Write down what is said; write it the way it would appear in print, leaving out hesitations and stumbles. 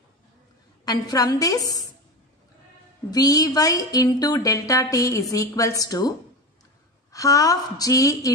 And from this, Vy into delta T is equals to half G.